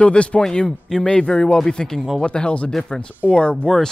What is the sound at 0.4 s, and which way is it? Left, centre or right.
Speech, centre.